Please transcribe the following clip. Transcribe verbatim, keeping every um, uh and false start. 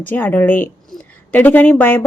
आढळले. त्या ठिकाणी बायबल.